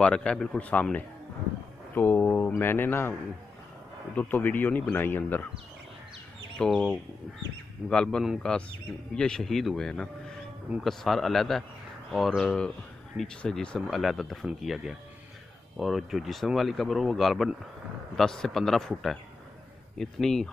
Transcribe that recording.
मुबारक है बिल्कुल सामने। तो मैंने ना उधर तो वीडियो नहीं बनाई अंदर, तो गालबन उनका ये शहीद हुए हैं ना, उनका सर अलहदा है और नीचे से जिस्म अलहदा दफन किया गया। और जो जिस्म वाली कब्र है वो गालबन 10 से 15 फुट है, इतनी।